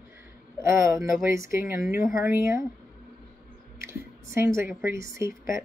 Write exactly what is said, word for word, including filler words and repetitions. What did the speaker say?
Uh, nobody's getting a new hernia. Seems like a pretty safe bet.